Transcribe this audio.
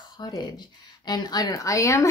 Cottage. And I don't know, I am